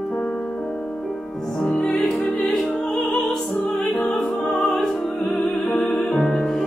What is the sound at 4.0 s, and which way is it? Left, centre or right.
Opera, centre.